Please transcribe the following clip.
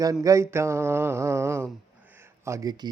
গান গাইতাম। আগে কি।